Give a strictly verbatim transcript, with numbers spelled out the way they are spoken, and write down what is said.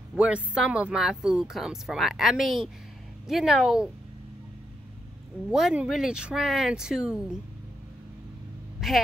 Where some of my food comes from. I, I mean, you know, wasn't really trying to have.